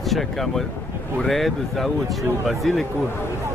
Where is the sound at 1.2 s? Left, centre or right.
Centre.